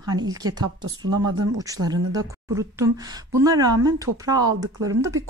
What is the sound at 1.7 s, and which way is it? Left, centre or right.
A woman's voice, centre.